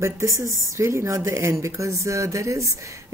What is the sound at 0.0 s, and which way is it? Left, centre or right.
Speech, right.